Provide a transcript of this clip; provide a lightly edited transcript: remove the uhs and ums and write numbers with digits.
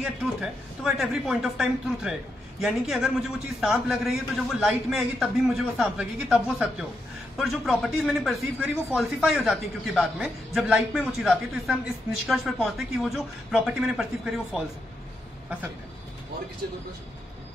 है, ट्रूथ है, तो वो at every point of time truth रहेगा। यानी कि अगर मुझे वो चीज़ सांप लग रही है तो जब वो लाइट में आएगी तब भी मुझे वो सांप लगेगी, तब वो सत्य होगा। पर जो प्रॉपर्टीज मैंने परसीव करी वो फॉल्सिफाई हो जाती है, क्योंकि बाद में जब लाइट में वो चीज़ आती है तो इससे हम इस निष्कर्ष पर पहुंचते हैं कि वो जो प्रॉपर्टी मैंने परसीव करी वो फॉल्स है, असत्य है। और किसी कोई प्रश्न?